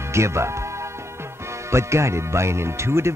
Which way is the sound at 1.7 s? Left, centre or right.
Right.